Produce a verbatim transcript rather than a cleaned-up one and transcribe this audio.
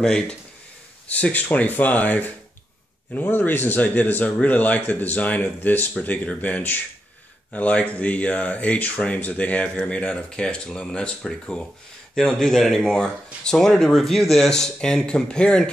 Mate six twenty-five, and one of the reasons I did is I really like the design of this particular bench. I like the uh, H-frames that they have here made out of cast aluminum. That's pretty cool. They don't do that anymore. So I wanted to review this and compare and